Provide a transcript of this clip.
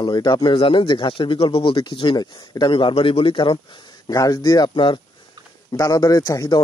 এটা আপনারা জানেন যে ঘাসের বিকল্প বলতে কিছুই নাই, এটা আমি বারবারই বলি, কারণ ঘাস দিয়ে আপনার দানাদারের চাহিদা।